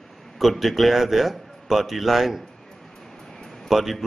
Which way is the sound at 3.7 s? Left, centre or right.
Centre.